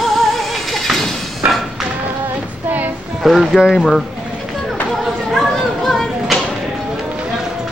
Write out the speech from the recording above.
There's Gamer.